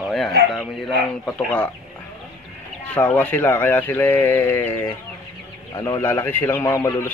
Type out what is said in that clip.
O, ayan, dami nilang patuka. Sawa sila, kaya sila lalaki silang mga malulusog.